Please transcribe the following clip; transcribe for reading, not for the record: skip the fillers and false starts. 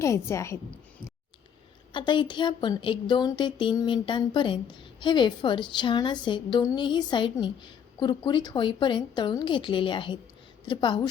घ्यायचे आहेत. आता इथे आपण एक 2 ते 3 मिनिटांपर्यंत हे वेफर्स छान असे दोन्हीही साईडनी कुरकुरीत होईपर्यंत तळून घेतलेले आहेत. तर पाहू.